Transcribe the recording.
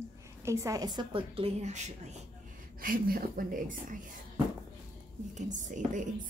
Inside is super clean actually. Let me open the inside. You can see the inside.